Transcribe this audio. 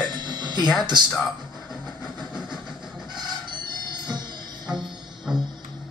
He had to stop.